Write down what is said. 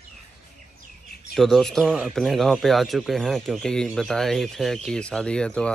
तो दोस्तों अपने गांव पे आ चुके हैं, क्योंकि बताए ही थे कि शादी है तो।